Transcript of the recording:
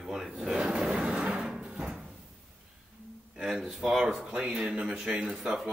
Wanted to. And as far as cleaning the machine and stuff